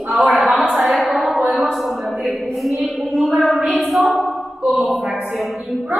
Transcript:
Ahora vamos a ver cómo podemos convertir un número mixto como fracción impropia.